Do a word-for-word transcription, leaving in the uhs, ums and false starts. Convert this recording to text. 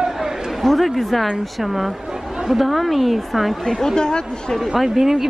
Bu da güzelmiş ama. Bu daha mı iyi sanki? O daha dışarı. Ay benim gibi.